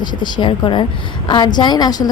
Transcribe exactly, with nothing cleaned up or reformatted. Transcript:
সাথে শেয়ার করার। আর জানি না আসলে।